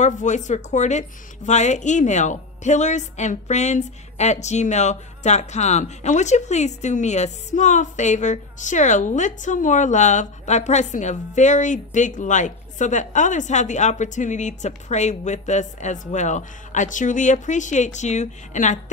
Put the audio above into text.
Voice recorded via email, pillarsandfriends@gmail.com. And would you please do me a small favor, share a little more love by pressing a very big like so that others have the opportunity to pray with us as well. I truly appreciate you, and I